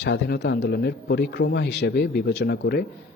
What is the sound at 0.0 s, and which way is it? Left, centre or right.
A man's voice, left.